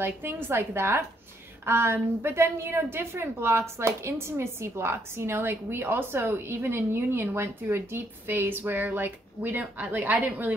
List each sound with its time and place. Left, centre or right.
0.0 s a woman's voice: right